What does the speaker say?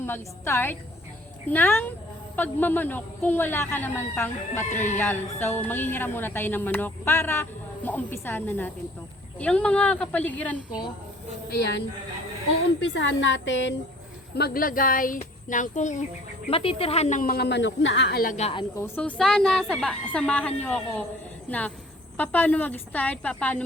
Mag-start ng pagmamanok kung wala ka naman pang material. So, manghihiram muna tayo ng manok para maumpisahan na natin to. Yung mga kapaligiran ko, ayan, uumpisahan natin maglagay ng kung matitirhan ng mga manok na aalagaan ko. So, sana samahan niyo ako na paano mag-start, paano.